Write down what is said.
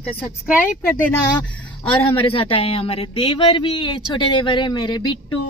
Subscribe कर देना। और हमारे साथ आए हैं हमारे देवर भी, ये छोटे देवर है मेरे बिट्टू।